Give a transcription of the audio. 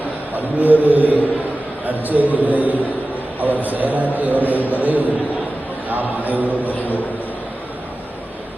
பல்வேறு நற்செய்திகளை அவர் செயலாற்றியவர் என்பதை நாம் அனைவரும் அறிவோம்.